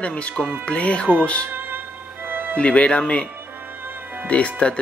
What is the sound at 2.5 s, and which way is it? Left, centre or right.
Speech, left.